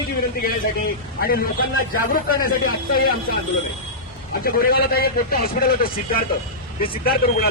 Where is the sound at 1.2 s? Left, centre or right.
Left.